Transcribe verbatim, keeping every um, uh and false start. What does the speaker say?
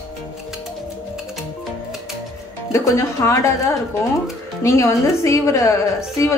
இது கொஞ்சம் ஹார்டாக தான் இருக்கும். நீங்கள் வந்து சீவுற சீவல்.